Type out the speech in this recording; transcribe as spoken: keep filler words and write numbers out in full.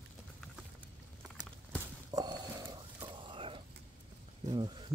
Oh, God.